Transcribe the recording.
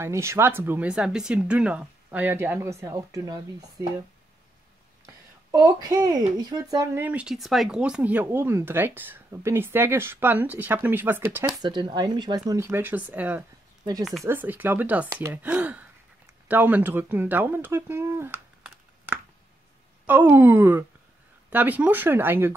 Eine schwarze Blume ist ein bisschen dünner. Ah ja, die andere ist ja auch dünner, wie ich sehe. Okay, ich würde sagen, nehme ich die zwei großen hier oben direkt. Bin ich sehr gespannt. Ich habe nämlich was getestet in einem. Ich weiß nur nicht, welches es ist. Ich glaube, das hier. Daumen drücken, Daumen drücken. Oh, da habe ich Muscheln eingegossen.